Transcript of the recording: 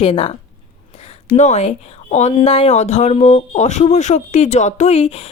না। 9, অন্যায়, অধর্ম, অশুভ শক্তি যতই